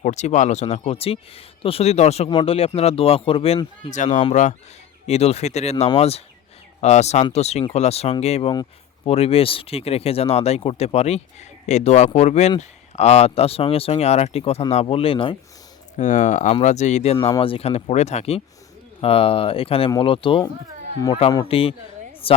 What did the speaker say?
করছি বা আলোচনা করছি। তো শুধু দর্শক মণ্ডলী, আপনারা দোয়া করবেন যেন আমরা ঈদ উল ফিতরের নামাজ শান্ত শৃঙ্খলার সঙ্গে এবং পরিবেশ ঠিক রেখে যেন আদায় করতে পারি, এই দোয়া করবেন। আর তার সঙ্গে সঙ্গে আর একটি কথা না বললেই নয়, আমরা যে ঈদের নামাজ এখানে পড়ে থাকি, এখানে মূলত মোটামুটি।